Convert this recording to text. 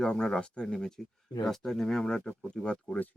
আমরা রাস্তায় নেমেছি, রাস্তায় নেমে আমরা একটা প্রতিবাদ করেছি।